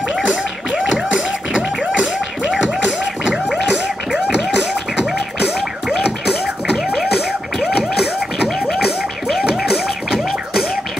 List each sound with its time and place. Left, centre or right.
0.7 s a sound: centre
3.3 s music: centre
9.7 s music: centre